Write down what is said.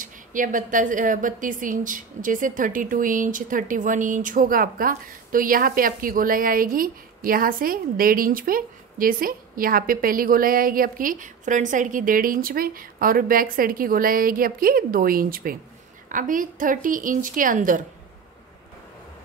या 32 इंच, जैसे 32 inch 31 inch होगा आपका, तो यहाँ पे आपकी गोलाई आएगी यहाँ से 1.5 इंच पे। जैसे यहाँ पे पहली गोलाई आएगी आपकी फ्रंट साइड की 1.5 इंच पे और बैक साइड की गोलाई आएगी आपकी 2 इंच पे। अभी 30 इंच के अंदर।